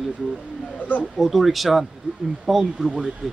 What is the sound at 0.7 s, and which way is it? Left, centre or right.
Speech, left.